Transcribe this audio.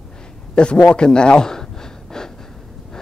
It's walking now.